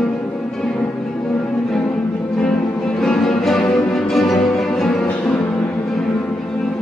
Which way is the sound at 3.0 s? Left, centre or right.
Centre.